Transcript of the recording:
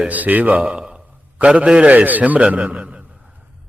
سیوا، کردے رہے سمرن۔